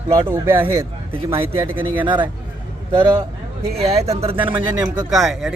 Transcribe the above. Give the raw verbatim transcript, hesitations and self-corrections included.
Plot उभे आहेत त्याची माहिती या ठिकाणी घेणार आहे. तर हे ए आय तंत्रज्ञान म्हणजे नेमकं काय या.